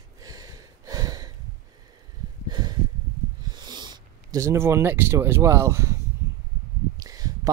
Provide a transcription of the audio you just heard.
There's another one next to it as well. But